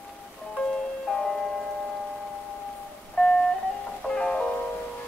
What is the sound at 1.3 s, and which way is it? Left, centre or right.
Rain on surface, centre.